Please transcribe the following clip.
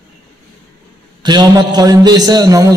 Qiyomat qoyimda esa namoz.